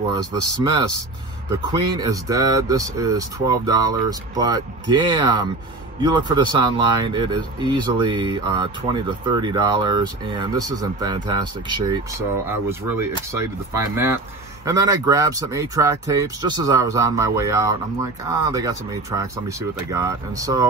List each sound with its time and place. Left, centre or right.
0.1 s speech: centre